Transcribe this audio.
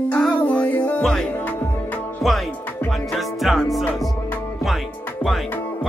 Wine, wine, and just dancers. Wine, wine.